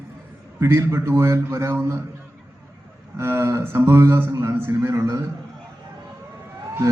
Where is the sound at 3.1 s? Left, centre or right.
Right.